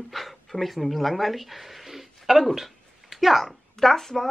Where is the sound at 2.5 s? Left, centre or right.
Centre.